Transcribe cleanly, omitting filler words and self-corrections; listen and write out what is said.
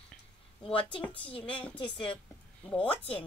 我今次呢，就是磨剪。